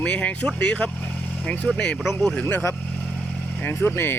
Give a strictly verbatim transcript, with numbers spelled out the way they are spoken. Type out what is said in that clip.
มีแหงชุดดีครับ แหงชุดนี่ไม่ต้องพูดถึงนะครับ แหงชุดนี่